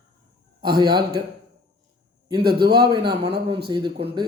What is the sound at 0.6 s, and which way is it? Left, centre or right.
Speech, centre.